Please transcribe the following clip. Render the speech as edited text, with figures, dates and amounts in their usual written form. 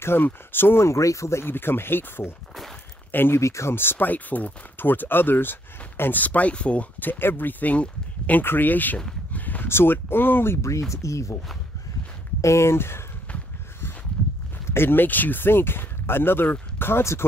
Become so ungrateful that you become hateful and you become spiteful towards others and spiteful to everything in creation. So it only breeds evil. And it makes you think another consequence.